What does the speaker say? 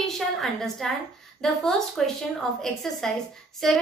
We shall understand the first question of exercise 7.